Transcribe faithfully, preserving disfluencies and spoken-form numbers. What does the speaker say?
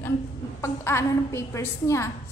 Ang pag ano ng papers niya.